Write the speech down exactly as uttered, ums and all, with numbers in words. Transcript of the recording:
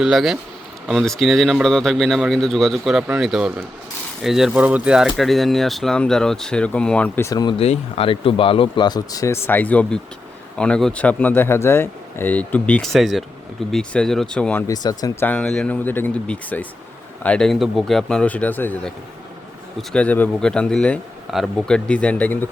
লাগে আমাদের স্ক্রিনে যে নাম্বারটা দেওয়া থাকবে, এই নাম্বার কিন্তু যোগাযোগ করে আপনারা নিতে পারবেন। এই যে পরবর্তী আরেকটা ডিজাইন নিয়ে আসলাম, যারা হচ্ছে এরকম ওয়ান পিসের মধ্যেই আর একটু ভালো, প্লাস হচ্ছে সাইজও বিগ। অনেক হচ্ছে আপনার দেখা যায় এই একটু বিগ সাইজের, একটু বিগ সাইজের হচ্ছে ওয়ান পিস চাচ্ছেন চায়না লিলেনের মধ্যে, এটা কিন্তু বিগ সাইজ। আর এটা কিন্তু বুকে আপনারও সেটা আছে, এই যে দেখেন কুচকায় যাবে বুকে টান দিলে। আর বুকের ডিজাইনটা কিন্তু।